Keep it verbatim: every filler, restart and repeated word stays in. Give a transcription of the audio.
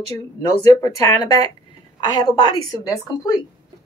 You no zipper, tie in the back. I have a bodysuit that's complete.